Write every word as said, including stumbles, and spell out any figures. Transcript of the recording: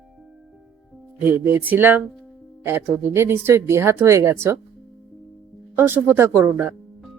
ভেবেছিলাম এতদিনে নিশ্চয় বেহাত হয়ে গেছ। অসভ্যতা করো না।